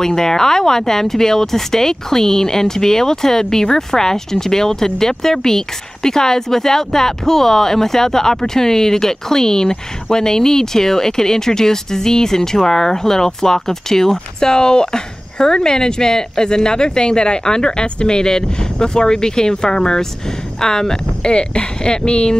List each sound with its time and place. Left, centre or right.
0.0 s speech: centre